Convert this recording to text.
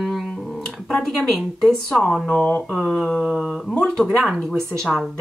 Praticamente sono molto grandi queste cialde.